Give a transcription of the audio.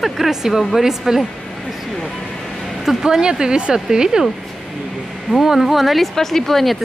Так красиво в Борисполе. Красиво. Тут планеты висят, ты видел? Видел. Вон, вон, Алис, пошли планеты.